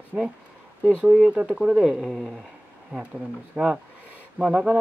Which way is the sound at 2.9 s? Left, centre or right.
Centre.